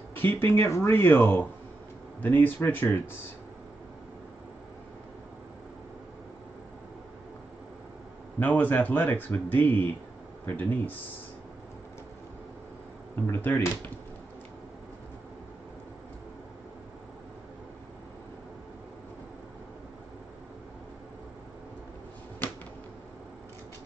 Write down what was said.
Keeping it real, Denise Richards. Noah's Athletics with D for Denise. Number 30.